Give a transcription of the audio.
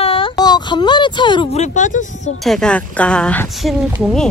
간만에 차이로 물에 빠졌어. 제가 아까 친 공이.